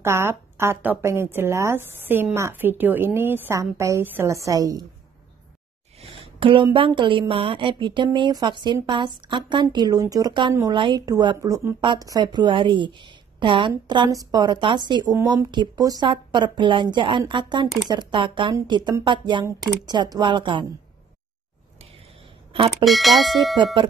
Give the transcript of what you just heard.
Lengkap atau pengen jelas, simak video ini sampai selesai. Gelombang kelima epidemi vaksin pas akan diluncurkan mulai 24 Februari dan transportasi umum di pusat perbelanjaan akan disertakan di tempat yang dijadwalkan. Aplikasi.